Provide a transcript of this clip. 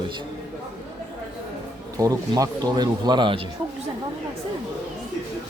Toruk Makto ve Ruhlar Ağacı. Çok güzel. Bana baksana.